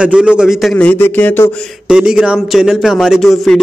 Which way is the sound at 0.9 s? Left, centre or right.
Left.